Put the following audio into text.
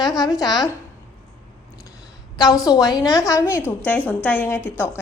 นะคะพี่จ๋า เก่าสวยนะคะไม่ถูกใจสนใจยังไงติดต่อกัน